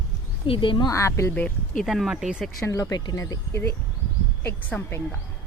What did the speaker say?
ఇదేమో Apple bear, ఇదనమాట ఈ సెక్షన్లో పెట్టినది. ఇది ఎగ్ సంపెంగ.